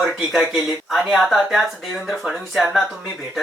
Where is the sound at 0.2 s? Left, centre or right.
Centre.